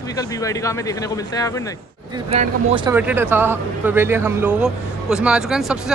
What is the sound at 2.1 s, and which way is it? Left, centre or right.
Speech, right.